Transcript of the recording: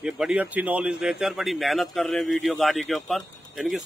ये बड़ी अच्छी नॉलेज देते हैं और बड़ी मेहनत कर रहे हैं वीडियो गाड़ी के ऊपर। इनकी।